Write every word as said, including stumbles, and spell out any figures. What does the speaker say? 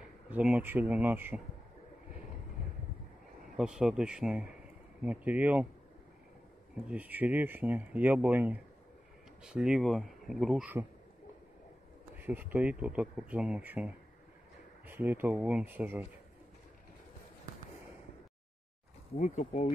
Замочили наш посадочный материал. Здесь черешня, яблони, слива, груши. Все стоит вот так вот замочено. После этого будем сажать. Выкопал.